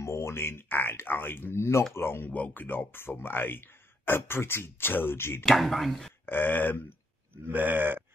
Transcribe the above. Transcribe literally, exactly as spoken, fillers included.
Morning, and I've not long woken up from a, a pretty turgid gangbang. Um, uh,